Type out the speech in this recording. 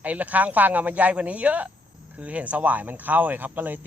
ไอ้ข้างฝั่งอะมันใหญ่กว่านี้เยอะ คือเห็นสวายมันเข้าไงครับ ก็เลย